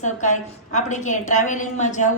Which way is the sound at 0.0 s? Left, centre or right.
Left.